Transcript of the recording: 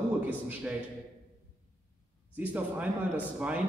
Ruhekissen stellt. Sie ist auf einmal das Weinen.